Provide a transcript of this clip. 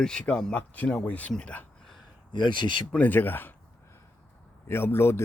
10시가 막 지나고 있습니다. 10시 10분에 제가 업로드.